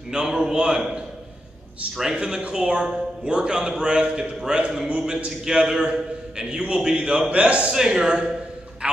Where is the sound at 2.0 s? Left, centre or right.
Centre.